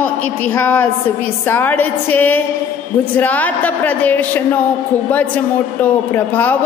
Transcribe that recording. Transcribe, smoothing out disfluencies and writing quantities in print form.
ઇતિહાસ વિશાળ છે. ગુજરાત પ્રદેશનો ખૂબ જ મોટો પ્રભાવ.